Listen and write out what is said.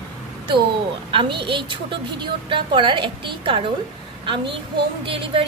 তো আমি এই ছোট ভিডিওটা করার একটি কারণ, আমি হোম ডেলিভারি।